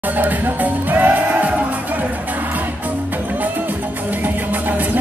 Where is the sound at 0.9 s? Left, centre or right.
Right.